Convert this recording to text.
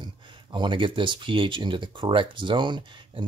I want to get this pH into the correct zone, and